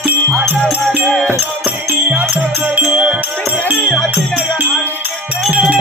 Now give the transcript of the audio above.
ஆண்டவரே சுவாமி ஆண்டவரே.